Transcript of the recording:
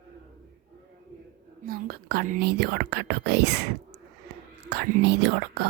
നമുക്ക് കണ്ണെഴുതി കൊടുക്കാം കേട്ടോ ഗൈസ്, കണ്ണെഴുതി കൊടുക്കാം.